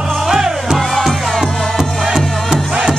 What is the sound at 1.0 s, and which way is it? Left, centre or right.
Music, centre.